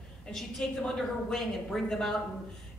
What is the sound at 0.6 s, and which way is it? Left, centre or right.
Speech, centre.